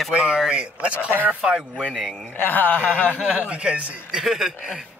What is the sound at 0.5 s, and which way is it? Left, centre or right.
Speech, centre.